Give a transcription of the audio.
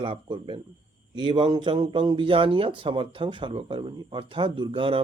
লাভ করবেন। এবং চং টং বিজানিয়াত সমর্থং সর্বকর্মণি, অর্থাৎ দুর্গা নাম।